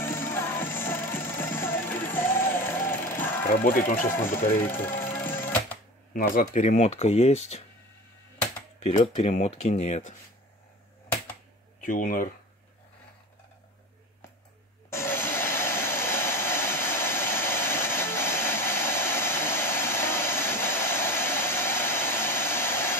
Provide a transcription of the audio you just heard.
Работает он сейчас на батарейках. Назад перемотка есть, вперед перемотки нет. Тюнер.